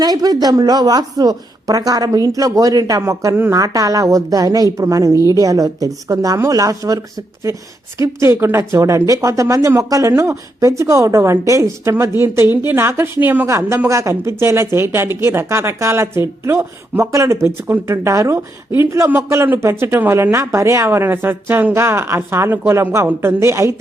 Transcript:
నేపథ్యంలో వాస్తు ప్రకారం ఇంట్లో గోరింటా మొక్కను నాటాలా వద్దా అని ఇప్పుడు మనం వీడియోలో తెలుసుకుందాము. లాస్ట్ వరకు స్కిప్ చేయకుండా చూడండి. కొంతమంది మొక్కలను పెంచుకోవడం అంటే ఇష్టము. దీంతో ఇంటిని ఆకర్షణీయముగా అందముగా కనిపించేలా చేయటానికి రకరకాల చెట్లు మొక్కలను పెంచుకుంటుంటారు. ఇంట్లో మొక్కలను పెంచడం వలన పర్యావరణ స్వచ్ఛంగా సానుకూలంగా ఉంటుంది. అయితే.